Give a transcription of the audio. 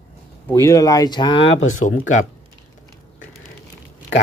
ปุ๋ยละลายช้าผสมกับ